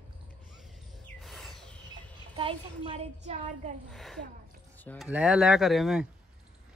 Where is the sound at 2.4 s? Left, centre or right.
Centre.